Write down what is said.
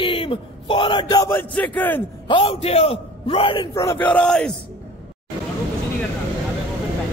For a double chicken out here, right in front of your eyes.